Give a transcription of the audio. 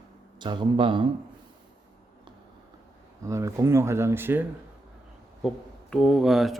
작은 방, 그 다음에 공용 화장실, 복도가.